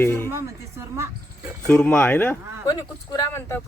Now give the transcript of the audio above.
सुरमा म्हणते, सुरमा. सुरमा आहे ना? कोणी कुचकुरा म्हणतं.